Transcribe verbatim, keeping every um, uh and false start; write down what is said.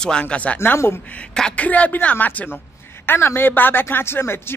So ankasa na mmom kakraa bi na mate no, ɛna meba bɛka akyerɛ.